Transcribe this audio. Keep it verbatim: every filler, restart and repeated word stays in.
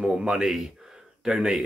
More money donated.